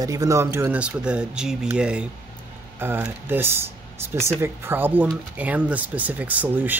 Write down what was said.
Even though I'm doing this with a GBA, this specific problem and the specific solution.